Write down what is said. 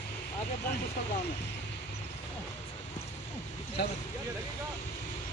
आगे बहुत उसका काम है।